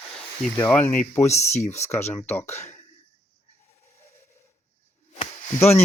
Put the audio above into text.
Ідеальний посів, скажімо так. Дані